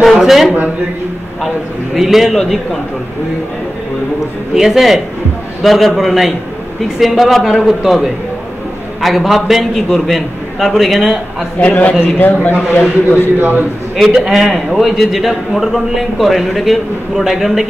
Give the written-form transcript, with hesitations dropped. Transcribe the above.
বলছেন relay logic control, ঠিক আছে? দরকার পড়ে নাই, ঠিক সেম ভাবে আপনারা করতে হবে। আগে ভাববেন কি করবেন, তারপর এখানে আজকের কথা দিবেন। এইটা হ্যাঁ, ওই যে যেটা মোটর কন্ট্রোলিং করেন ওটাকে পুরো ডায়াগ্রামটা।